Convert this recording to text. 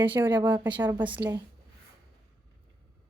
शौर्या बघा कशावर बसले.